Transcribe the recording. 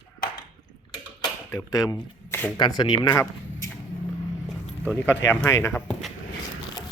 เติมผงกันสนิมนะครับ ตัวนี้ก็แถมให้นะครับ